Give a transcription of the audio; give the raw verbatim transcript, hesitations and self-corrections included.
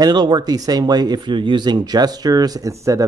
And it'll work the same way if you're using gestures instead of